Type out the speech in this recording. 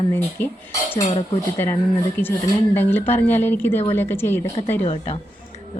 എനിക്ക് ചോറൊക്കെ ഊറ്റിത്തരാൻ നിന്നത്. കിച്ചൂട്ടൻ ഉണ്ടെങ്കിൽ പറഞ്ഞാൽ എനിക്ക് ഇതേപോലെയൊക്കെ ചെയ്തൊക്കെ തരും കേട്ടോ.